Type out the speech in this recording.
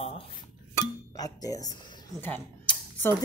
Off like this. Okay. So.